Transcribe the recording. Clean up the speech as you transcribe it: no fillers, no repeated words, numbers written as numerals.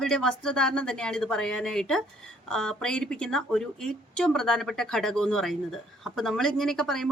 അവരുടെ വസ്ത്രധാരണം തന്നെയാണ് ഇത് പറയാനായിട്ട് പ്രേരിപ്പിക്കുന്ന ഒരു ഏറ്റവും പ്രധാനപ്പെട്ട ഘടകം എന്ന് പറയുന്നത്. അപ്പോൾ നമ്മളിങ്ങനെയൊക്കെ പറയുമ്പോൾ.